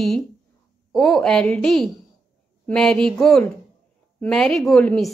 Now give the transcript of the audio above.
GOLD, marigold. Marigold means.